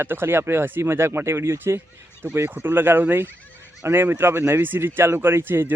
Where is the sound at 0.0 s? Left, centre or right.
Right.